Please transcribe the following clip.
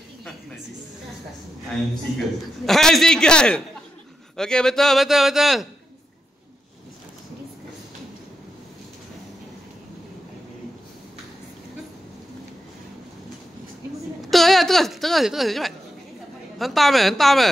I'm single. I'm single. Okey, betul, betul, betul. Terus ya, terus, terus, terus, cepat. Hentam je, hentam je.